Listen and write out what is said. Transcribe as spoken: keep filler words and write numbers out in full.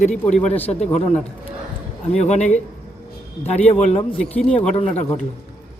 এদেরই পরিবারের সাথে ঘটনাটা। আমি ওখানে দাঁড়িয়ে বললাম যে কী নিয়ে ঘটনাটা ঘটলো।